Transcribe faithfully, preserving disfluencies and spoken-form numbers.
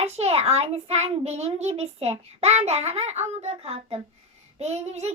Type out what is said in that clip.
Ayşe, aynı sen benim gibisin. Ben de hemen amuda kalktım. Beynimize.